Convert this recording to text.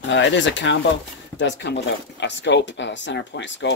It is a combo. It does come with a scope, a Centerpointe scope.